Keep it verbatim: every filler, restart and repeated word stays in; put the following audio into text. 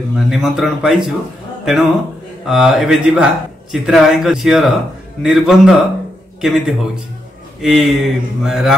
ନିମନ୍ତ୍ରଣ ପାଇଛୁ। ତେଣୁ ଏବେ ଯିବା ଚିତ୍ରା ଭାଇଙ୍କ ଝିଅର ନିର୍ବନ୍ଧ କେମିତି ହଉଛି ଏଇ।